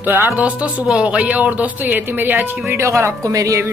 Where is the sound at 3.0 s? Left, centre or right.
Right.